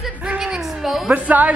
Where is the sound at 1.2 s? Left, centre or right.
Right.